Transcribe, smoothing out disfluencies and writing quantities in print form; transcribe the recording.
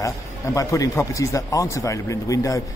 And by putting properties that aren't available in the window,